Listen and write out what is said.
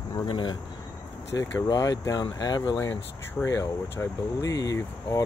We're gonna take a ride down Avalanche Trail, which I believe